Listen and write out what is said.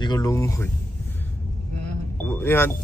一个轮回。你看。